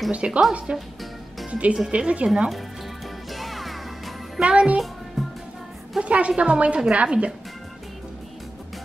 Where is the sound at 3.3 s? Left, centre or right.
Centre.